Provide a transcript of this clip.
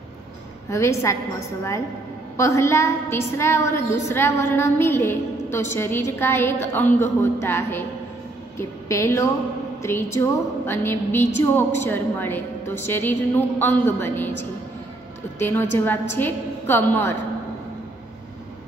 હવે સાતમો સવાલ, પહલા, તીસરા ઓર દૂસરા વર્ણ મિલે તો શરીર કા એક અંગ હોતા હૈ. કે પહેલો, ત્રીજો અને બીજો અક્ષર મળે તો શરીરનું અંગ બને છે. તો તેનો જવાબ છે કમર.